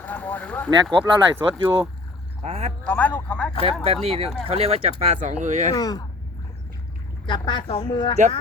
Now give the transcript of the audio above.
แม่กบเราไล่สดอยู่ ปาด เข้ามาลูกเข้ามา แบบนี้เขาเรียกว่าจับปลาสองมือใช่ไหม จับปลาสองมือ จับ